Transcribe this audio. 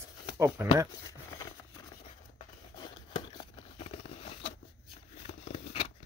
Open it.